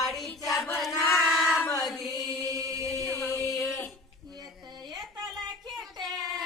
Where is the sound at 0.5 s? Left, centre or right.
Left.